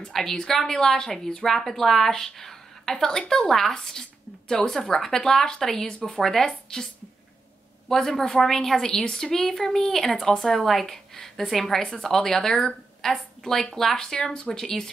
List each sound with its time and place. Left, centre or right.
0.1 s a woman's voice: centre
6.1 s a woman's voice: centre
7.9 s a woman's voice: centre